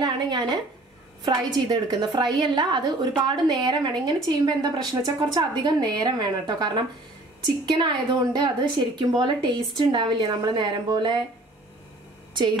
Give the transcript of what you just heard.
ഞാൻ ഫ്രൈ ചെയ്തെടുക്കുന്നത്. ഫ്രൈ അല്ല, അത് ഒരുപാട് നേരം വേണം. ഇങ്ങനെ ചെയ്യുമ്പോൾ എന്താ പ്രശ്നം വെച്ചാൽ കുറച്ചധികം നേരം വേണം കേട്ടോ. കാരണം ചിക്കൻ ആയതുകൊണ്ട് അത് ശരിക്കും പോലെ ടേസ്റ്റ് ഉണ്ടാവില്ല നമ്മൾ നേരം പോലെ ചെയ്ത്.